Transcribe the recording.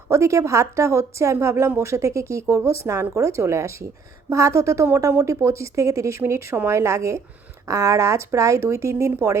ওদিকে ভাতটা হচ্ছে, আমি ভাবলাম বসে থেকে কি করব, স্নান করে চলে আসি। ভাত হতে তো মোটামুটি 25 থেকে 30 মিনিট সময় লাগে। আর আজ প্রায় 2-3 দিন পরে।